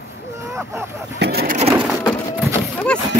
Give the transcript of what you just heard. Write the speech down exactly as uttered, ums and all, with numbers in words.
Aguas.